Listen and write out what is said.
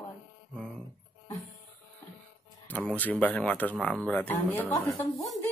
Namung simbah sing wados maem berarti ngoten. Nggih, kok teng pundi?